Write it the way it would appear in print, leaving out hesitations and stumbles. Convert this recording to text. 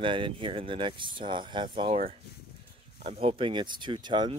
That in here in the next half hour. I'm hoping it's 2 tons.